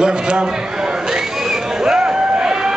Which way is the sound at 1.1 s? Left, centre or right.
Right.